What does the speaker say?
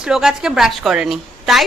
শ্লোক আজকে ব্রাশ করেনি, তাই।